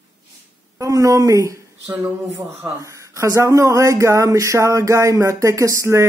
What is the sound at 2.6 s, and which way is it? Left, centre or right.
Speech, right.